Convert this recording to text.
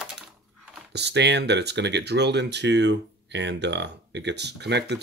the stand that it's going to get drilled into, and it gets connected.